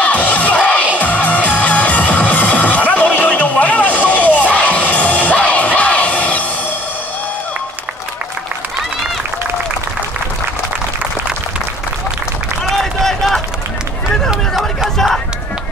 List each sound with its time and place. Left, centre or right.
0.0 s crowd: left
0.9 s music: left
12.6 s a sound: centre